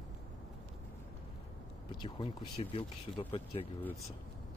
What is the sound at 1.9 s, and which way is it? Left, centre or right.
Speech, centre.